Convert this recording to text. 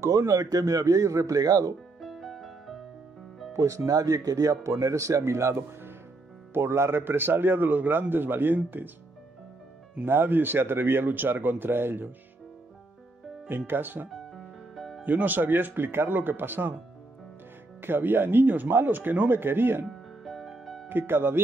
Al que me habíais replegado, pues nadie quería ponerse a mi lado por la represalia de los grandes valientes. Nadie se atrevía a luchar contra ellos. En casa, yo no sabía explicar lo que pasaba, que había niños malos que no me querían, que cada día